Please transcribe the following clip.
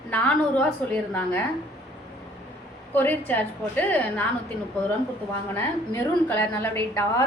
400 ரூவா சொல்லியிருந்தாங்க. Courier charge போட்டு 430 ரூபான்னு கொடுத்து வாங்கினேன். மெரூன் கலர், நல்லா அப்படியே.